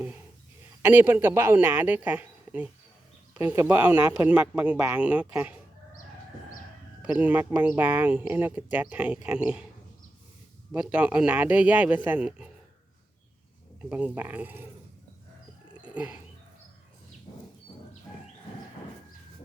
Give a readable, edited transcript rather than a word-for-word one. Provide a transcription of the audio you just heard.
อันนี้เพิ่นก็บ่เอาหนาเด้อค่ะนี่ เพิ่นก็บ่เอาหนาเพิ่นมักบางๆเนาะค่ะ เพิ่นมักบางๆไอ้น้องก็จัดให้ค่ะนี่ บ่ต้องเอาหนาเด้อย่ายว่าซั่น บางๆ